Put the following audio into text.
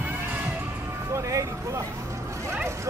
Go to Haiti, pull up.